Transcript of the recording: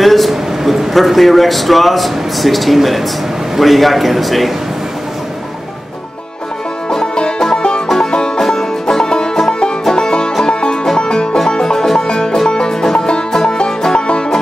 Is with perfectly erect straws, 16 minutes. What do you got, Kansas City?